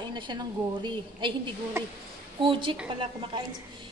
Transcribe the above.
Na siya ng gori. Ay, hindi gori. Kojik pala kumakain.